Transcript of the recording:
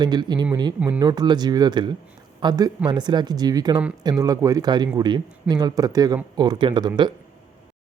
അല്ലെങ്കിൽ ഇനി മുന്നോട്ടുള്ള ജീവിതത്തിൽ അത് മനസ്സിലാക്കി ജീവിക്കണം എന്നുള്ള കാര്യം കൂടി നിങ്ങൾ പ്രത്യേകം ഓർക്കേണ്ടതുണ്ട്.